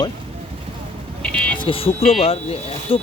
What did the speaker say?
আজকে শুক্রবার যে এত।